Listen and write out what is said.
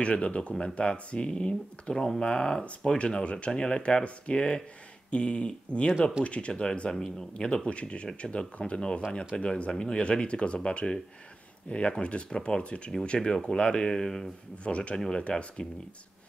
Do dokumentacji, którą ma, spojrzy na orzeczenie lekarskie i nie dopuści Cię do egzaminu, nie dopuści Cię do kontynuowania tego egzaminu, jeżeli tylko zobaczy jakąś dysproporcję, czyli u Ciebie okulary, w orzeczeniu lekarskim nic.